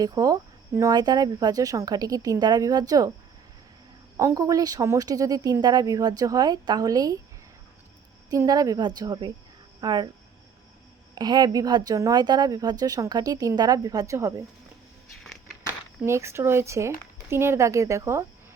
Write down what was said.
লেখো, 9 দ্বারা বিভাজ্য সংখ্যাটি কি 3 দ্বারা বিভাজ্য? অঙ্কগুলির সমষ্টি যদি 3 দ্বারা বিভাজ্য হয় তাহলেই 3 দ্বারা বিভাজ্য হবে। আর হ্যাঁ, বিভাজ্য, 9 দ্বারা বিভাজ্য সংখ্যাটি 3 দ্বারা বিভাজ্য হবে। নেক্সট রয়েছে 3-এর দাগে দেখো।